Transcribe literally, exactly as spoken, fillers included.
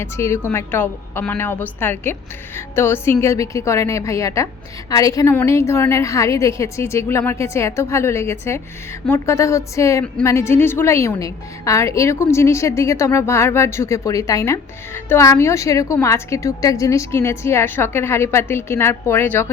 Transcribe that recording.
এরকম একটা মানে অবস্থা আর কি। তো সিঙ্গেল বিক্রি করেন এই ভাইয়াটা। আর এখানে অনেক ধরনের হাঁড়ি দেখেছি যেগুলো আমার কাছে এত ভালো লেগেছে। মোট কথা হচ্ছে মানে জিনিসগুলো ইউনিক, আর এরকম জিনিসের দিকে তো আমরা বারবার ঝুঁকে পড়ি, তাই না? তো আমিও সেরকম আজকে টুকটাক জিনিস কিনেছি। আর শখের হাঁড়ি পাতিল কেনার পরে যখন